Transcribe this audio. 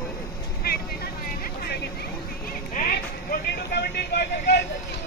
Next, 14 to 17, boys and girls.